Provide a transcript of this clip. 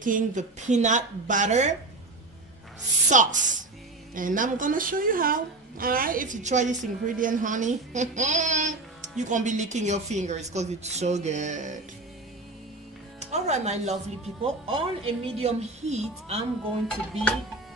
The peanut butter sauce, and I'm gonna show you how. All right, if you try this ingredient, honey, you're gonna be licking your fingers because it's so good. All right, my lovely people, on a medium heat, I'm going to be